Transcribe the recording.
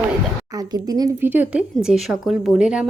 আগের দিনের ভিডিওতে যে সকল বোনেরা।